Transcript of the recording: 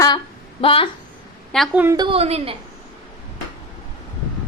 ബാ, ഞാൻ കൊണ്ടുപോകും നിന്നെ.